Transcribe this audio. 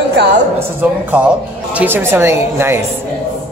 Kal. This is Kal. Teach him something nice.